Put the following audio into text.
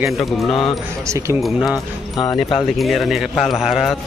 गान्तोक घुम्न, सिक्किम घुम्न, नेपालदेखि लिएर नेपाल, भारत।